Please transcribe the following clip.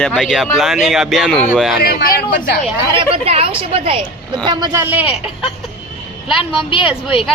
બાકી આ પ્લાનિંગ આ બેનું જ હોય આનું. બેનું જ હોય. હારે બધા આવશે, બધાય બધા મજા લે. પ્લાનમાં બે જ હોય.